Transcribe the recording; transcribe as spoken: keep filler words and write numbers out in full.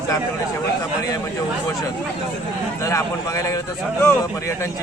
आमच्याकडे शेवटचा पर्याय म्हणजे उपोषण. जर आपण बघायला गेलं तर संपूर्ण पर्यटन.